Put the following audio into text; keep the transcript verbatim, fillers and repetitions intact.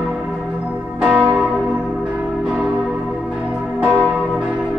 (no speech)